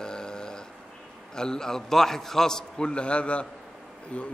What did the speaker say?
الضاحك خاص، كل هذا.